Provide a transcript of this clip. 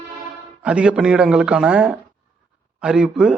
அதிக பணியிடங்களுக்கான அறிவிப்பு.